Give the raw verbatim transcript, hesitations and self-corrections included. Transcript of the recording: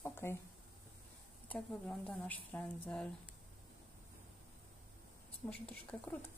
Ok. I tak wygląda nasz frędzel. Jest może troszkę krótki.